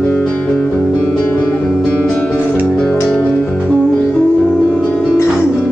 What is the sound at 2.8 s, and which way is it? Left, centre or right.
Music, centre.